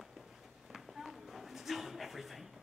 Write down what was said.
To tell them everything.